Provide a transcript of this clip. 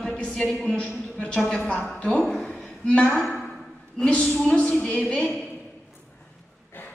Perché sia riconosciuto per ciò che ha fatto, ma nessuno si deve.